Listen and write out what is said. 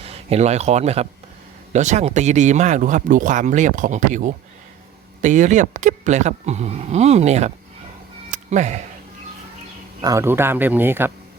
เห็นรอยค้อนไหมครับ แล้วช่างตีดีมากดูครับ ดูความเรียบของผิว ตีเรียบกิ๊บเลยครับ นี่ครับ แม่ เอาดูด้ามเล่มนี้ครับ